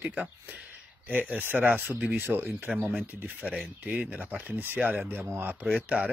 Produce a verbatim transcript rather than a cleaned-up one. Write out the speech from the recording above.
E sarà suddiviso in tre momenti differenti. Nella parte iniziale andiamo a proiettare.